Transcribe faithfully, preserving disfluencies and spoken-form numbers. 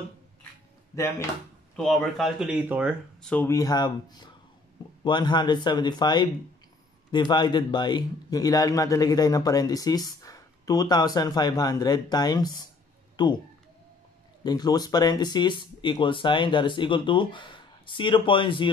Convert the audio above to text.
Them into our calculator. So we have one hundred seventy-five divided by, yung ilalim natin lagay tayo ng parenthesis, two thousand five hundred times two. Then close parenthesis, equal sign, that is equal to zero point zero.